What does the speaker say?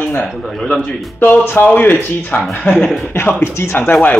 了，真的有一段距离，都超越机场了，要比机场在外。